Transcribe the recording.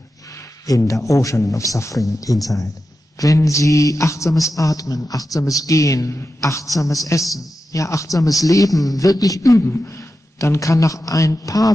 In the ocean of suffering inside. Wenn Sie achtsames Atmen, achtsames Gehen, achtsames Essen, ja, achtsames Leben wirklich üben, dann kann nach ein paar